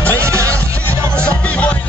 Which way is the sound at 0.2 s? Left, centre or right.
Right.